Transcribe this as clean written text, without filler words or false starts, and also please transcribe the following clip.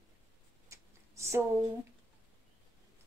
So,